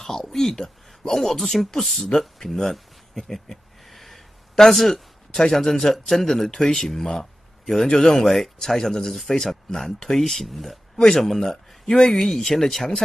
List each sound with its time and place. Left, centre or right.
0.0 s speech: centre
1.8 s a man's voice: centre
2.0 s speech: centre
3.9 s a sound: centre
5.4 s speech: left
6.0 s a man's voice: centre